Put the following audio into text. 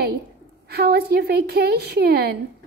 How was your vacation?